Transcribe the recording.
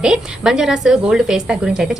Banjaras gold face pack గురించి అయితే.